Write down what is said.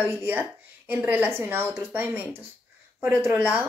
Durabilidad en relación a otros pavimentos. Por otro lado,